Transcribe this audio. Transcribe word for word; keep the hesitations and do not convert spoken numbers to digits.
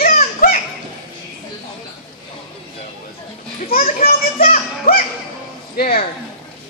On, quick! Before the cow gets up, quick! There.